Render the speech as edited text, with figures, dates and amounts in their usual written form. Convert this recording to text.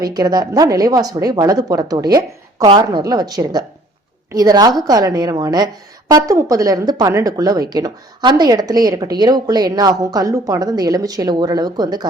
வைக்கிறதா இருந்தால் நிலைவாசலுடைய வலது புறத்துடைய கார்னர்ல வச்சிருங்க. இது ராகு கால நேரமான 10:30 இருந்து 12க்குள்ள வைக்கணும். அந்த இடத்துல இருக்கட்டும். இரவுக்குள்ள என்ன ஆகும், கல்லுப்பானது அந்த எலுமிச்சையில ஓரளவுக்கு வந்து